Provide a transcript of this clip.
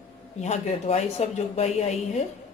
यहाँ गिरदवाई सब जुगबाई आई है।